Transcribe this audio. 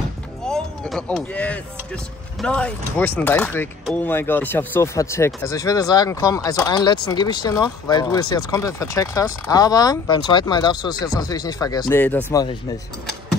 Oh. Oh. Yes. Nein. Wo ist denn dein Trick? Oh mein Gott, ich hab so vercheckt. Also ich würde sagen, komm, also einen letzten gebe ich dir noch, weil du es jetzt komplett vercheckt hast. Aber beim zweiten Mal darfst du es jetzt natürlich nicht vergessen. Nee, das mache ich nicht.